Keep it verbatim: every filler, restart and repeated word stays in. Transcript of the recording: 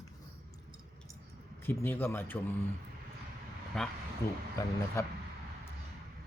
คลิปนี้ก็มาชม พระกรุกันนะครับ